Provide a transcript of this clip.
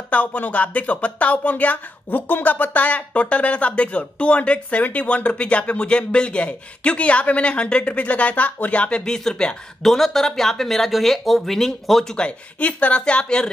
पत्ता ओपन होगा। आप देख सकते हो पत्ता ओपन हो गया, हुकुम का पत्ता आया, टोटल बैलेंस आप देख सकते हो 271 रुपीज यहाँ पे मुझे मिल गया है, क्योंकि यहाँ पे मैंने 100 रुपीज लगाया था और यहाँ पे 20 रुपया, दोनों तरफ यहाँ पे मेरा जो है वो विनिंग हो चुका है। इस तरह से आप ये।